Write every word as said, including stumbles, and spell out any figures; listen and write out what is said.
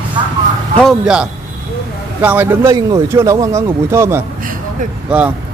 Thơm nhỉ? Gạo này đứng đây ngửi chưa nấu mà ngửi mùi thơm à. Vâng.